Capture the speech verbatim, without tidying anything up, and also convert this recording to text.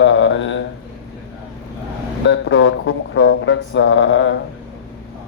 ลาย ได้โปรดคุ้มครองรักษา